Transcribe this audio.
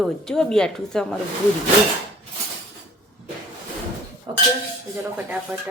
જો બેઠું છે અમારું ભૂરી. ઓકે, તો ચલો ફટાફટ.